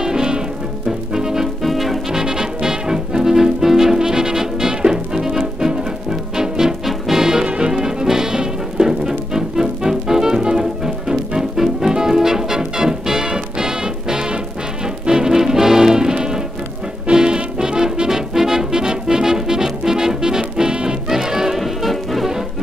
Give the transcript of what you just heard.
(no speech)